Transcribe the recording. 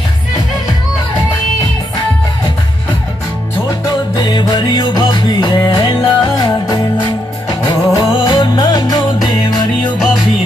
छोटो देवरियो भाभी रे लाडलो, ओ नानो देवरियो भाभी।